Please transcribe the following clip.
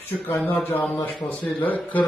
Küçük Kaynarca Anlaşması ile Kırım.